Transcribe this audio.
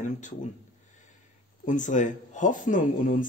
Tun. Unsere Hoffnung und